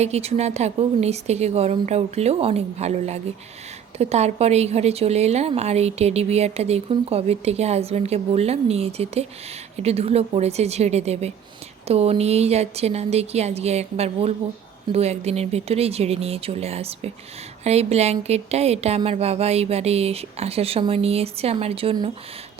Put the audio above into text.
কিছু না থাকুক, নিচ থেকে গরমটা উঠলেও অনেক ভালো লাগে। তো তারপর এই ঘরে চলে এলাম। আর এই টেডি বিয়ারটা দেখুন, কবে থেকে হাজব্যান্ডকে বললাম নিয়ে যেতে, একটু ধুলো পড়েছে ঝেড়ে দেবে, তো নিয়েই যাচ্ছে না। দেখি আজকে একবার বলবো, দু একদিনের ভেতরেই ঝেড়ে নিয়ে চলে আসবে। আর এই ব্ল্যাঙ্কেটটা, এটা আমার বাবা এইবারে আসার সময় নিয়ে এসছে আমার জন্য।